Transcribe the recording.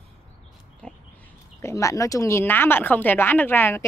Đấy. Cây mận nói chung nhìn lá mận không thể đoán được ra.